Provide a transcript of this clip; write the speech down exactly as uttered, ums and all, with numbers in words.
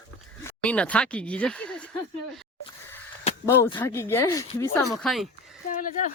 મીના થાકી ગઈ છે, બહુ થાકી ગયા. વિસામાં ખાઈ. ચાલો.